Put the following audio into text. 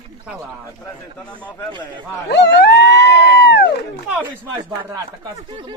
Calado. Representando a Móvel Leve. Vai. Móveis mais barata, quase tudo.